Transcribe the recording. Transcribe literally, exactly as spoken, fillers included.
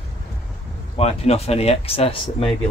Wiping off any excess that may be